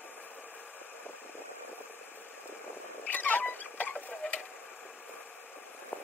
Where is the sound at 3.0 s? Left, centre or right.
Left.